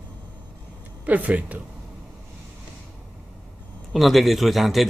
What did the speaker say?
Perfetto. Una delle tue tante.